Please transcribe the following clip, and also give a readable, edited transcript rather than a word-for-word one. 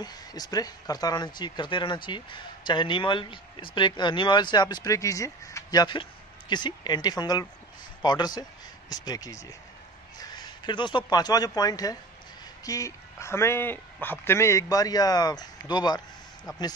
Spray करते रहना चाहिए। चाहे नीम ऑयल से आप स्प्रे कीजिए या फिर किसी anti fungal powder से स्प्रे कीजिए। फिर दोस्तों पांचवा जो पॉइंट है कि हमें हफ्ते में एक बार या दो बार अपनी।